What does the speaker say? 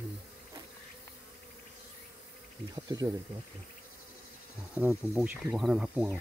합쳐줘야 될 것 같아요. 하나는 분봉시키고 하나는 합봉하고.